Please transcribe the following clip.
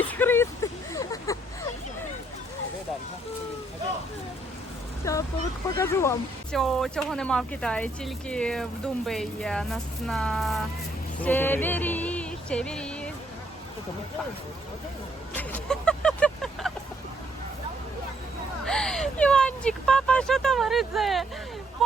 Христ. Ща покажу вам. Цього нема в Китаї, тільки в Думбей є. На севері, севері. Іванчик, папа, що там гризе?